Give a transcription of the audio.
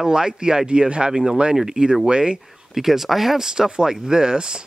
I like the idea of having the lanyard either way because I have stuff like this.